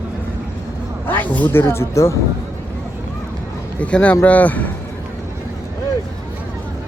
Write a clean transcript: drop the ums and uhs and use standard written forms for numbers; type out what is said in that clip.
উহুদের যুদ্ধ। এখানে আমরা।